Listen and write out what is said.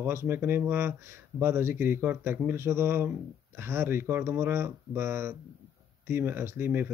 آغاز می‌کنیم و بعد از اینکه ریکارد تکمیل شده، هر ریکارد ما را به تیم اصلی.